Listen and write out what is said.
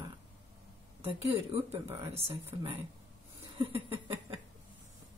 Där Gud uppenbarade sig för mig.